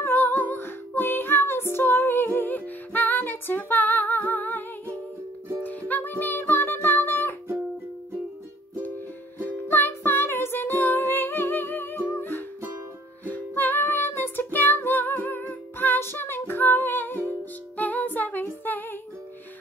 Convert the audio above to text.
We have a story and it survived. And we need one another like fighters in a ring. We're in this together. Passion and courage is everything.